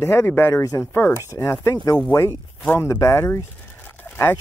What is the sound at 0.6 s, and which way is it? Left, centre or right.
Speech, left.